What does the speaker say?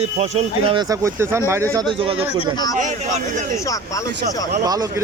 ফসল কেনা বেচা করতে চান, ভাইয়ের সাথে যোগাযোগ করবেন। ভালো।